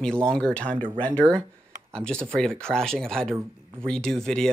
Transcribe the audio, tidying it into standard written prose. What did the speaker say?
Me longer time to render. I'm just afraid of it crashing. I've had to redo video.